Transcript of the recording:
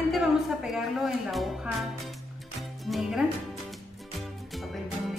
Vamos a pegarlo en la hoja negra, papel.